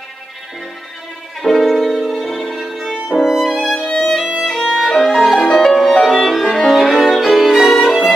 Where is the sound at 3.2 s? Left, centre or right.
Centre.